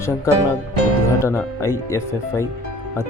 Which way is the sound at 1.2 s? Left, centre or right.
Centre.